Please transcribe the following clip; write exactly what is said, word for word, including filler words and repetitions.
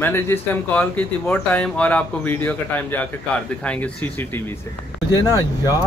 मैंने जिस time call की थी वो टाइम और आपको वीडियो का टाइम जाके घर दिखाएंगे सी C T V से। मुझे ना याद।